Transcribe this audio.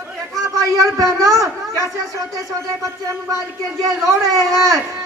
देखा भाई और बहनों, कैसे छोटे छोटे बच्चे मोबाइल के लिए रो रहे हैं।